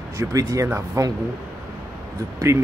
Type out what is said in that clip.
Je peux dire un avant-goût de